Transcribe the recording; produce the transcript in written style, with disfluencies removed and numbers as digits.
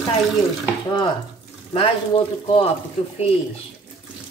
Saiu, gente, ó. Mais um outro copo que eu fiz.